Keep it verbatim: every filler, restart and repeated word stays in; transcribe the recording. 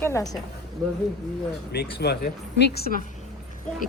કેટલા છે? મિક્સમાં છે. મિક્સમાં.